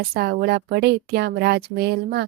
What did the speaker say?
આડાઅવળા પડે ત્યાં રાજમહેલમાં.